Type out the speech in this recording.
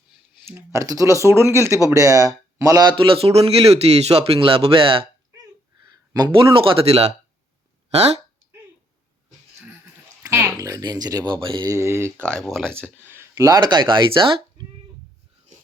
अरे, ती तुला सोडून गेली ती बबड्या. मला तुला सोडून गेली होती शॉपिंगला बब्या. मग बोलू नको आता तिला. हा, लय डेंजर आहे बाबा हे. काय बोलायचं, लाड काय का आईचा?